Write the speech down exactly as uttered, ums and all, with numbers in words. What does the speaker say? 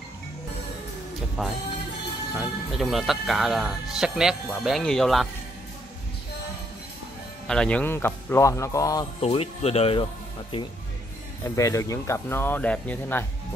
Phải. Đấy, nói chung là tất cả là sắc nét và bén như dao lam. Hay là những cặp loa nó có tuổi tuổi đời rồi mà tiếng em về được những cặp nó đẹp như thế này.